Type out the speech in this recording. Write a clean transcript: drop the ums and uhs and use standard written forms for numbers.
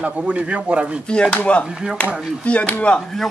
La Papu, nin fiɲɛ bɔra min? Fiɲɛ duman. Nin fiɲɛ bɔra min? Fiɲɛ duman. Nin fiɲɛ.